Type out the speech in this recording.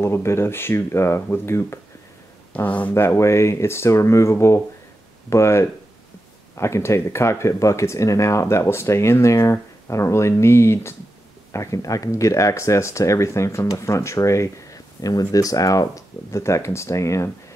Little bit of shoe with goop. That way it's still removable, but I can take the cockpit buckets in and out. That will stay in there. I don't really need, I can get access to everything from the front tray, and with this out, that can stay in.